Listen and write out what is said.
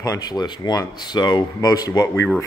Punch list once, so most of what we were